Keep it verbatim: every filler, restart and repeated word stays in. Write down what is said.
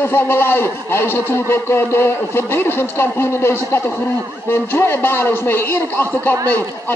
Van der Leij. Hij is natuurlijk ook de verdedigend kampioen in deze categorie. Neemt Joel Barends mee, Erik Achterkamp mee.